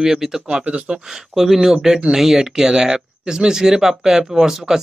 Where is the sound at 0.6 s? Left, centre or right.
Right.